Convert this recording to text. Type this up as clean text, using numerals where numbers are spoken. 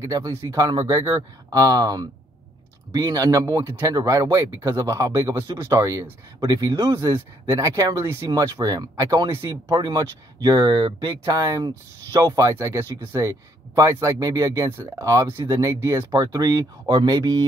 Could definitely see Conor McGregor being a number one contender right away because of how big of a superstar he is. But if he loses, then I can't really see much for him. I can only see pretty much your big time show fights, I guess you could say. Fights like maybe against, obviously, the Nate Diaz Part 3, or maybe